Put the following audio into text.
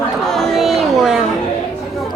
톱니 모양.